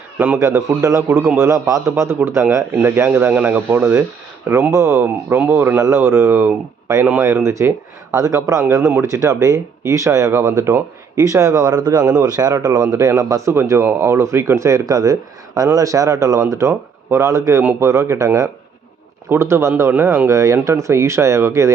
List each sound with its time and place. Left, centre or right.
0.2 s speech: centre